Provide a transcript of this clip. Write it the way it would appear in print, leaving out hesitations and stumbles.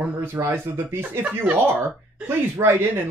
Rise of the Beasts? If you are, please write in and